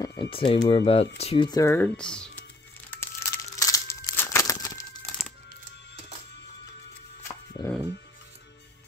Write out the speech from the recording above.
I'd say we're about 2/3. Boom.